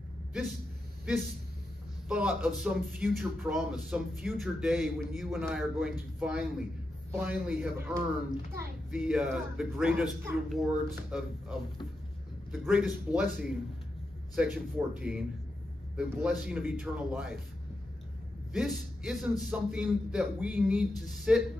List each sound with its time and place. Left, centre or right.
0.3 s a man's voice: centre
18.5 s a man's voice: centre